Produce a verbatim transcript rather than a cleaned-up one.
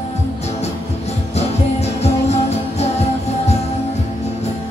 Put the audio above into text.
Con đêm cô hắng.